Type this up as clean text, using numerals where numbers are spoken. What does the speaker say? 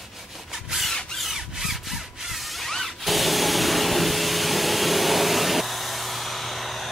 (no speech)